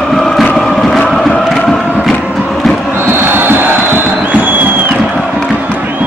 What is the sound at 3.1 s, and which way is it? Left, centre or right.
Vehicle, right.